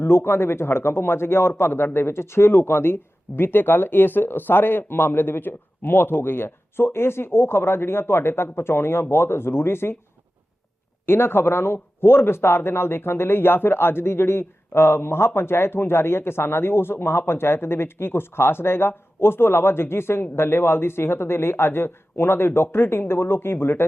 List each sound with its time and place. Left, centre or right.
0.3 s a man's voice: left
11.0 s a man's voice: left